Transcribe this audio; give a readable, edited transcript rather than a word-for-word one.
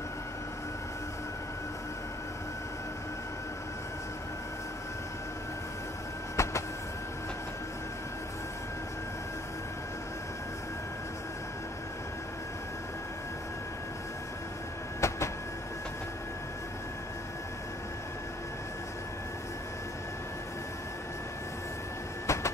(no speech)